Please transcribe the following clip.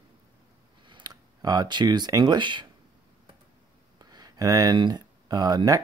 Choose English, and then next.